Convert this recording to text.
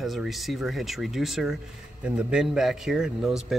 Has a receiver hitch reducer in the bin back here, and those